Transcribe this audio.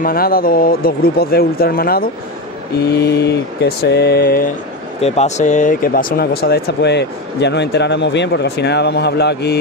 Hermanada, dos grupos de ultrahermanados, y que pase una cosa de esta, pues ya nos enteraremos bien, porque al final vamos a hablar aquí.